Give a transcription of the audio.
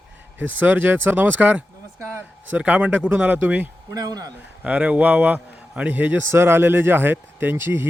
हे सर जे आहेत, सर नमस्कार. नमस्कार. सर, काय म्हणता, कुठून आला तुम्ही? पुण्याहून आलो. अरे वा वा. आणि हे जे सर आलेले जे आहेत त्यांची ही.